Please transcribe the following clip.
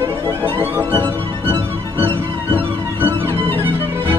(no speech)